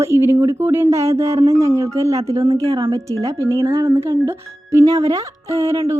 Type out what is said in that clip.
ഇവരും കൂടി കൂടെ ഉണ്ടായത് കാരണം ഞങ്ങൾക്ക് എല്ലാത്തിലും ഒന്നും കയറാൻ പറ്റിയില്ല. പിന്നെ ഇങ്ങനെ നടന്ന് കണ്ടു. പിന്നെ അവരെ രണ്ട്